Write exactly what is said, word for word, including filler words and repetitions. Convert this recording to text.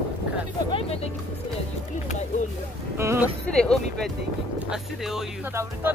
If I buy birthday gift for Sonia, you include my own. Mm. Because you see they owe me birthday gift. I see they owe you. So that I will return.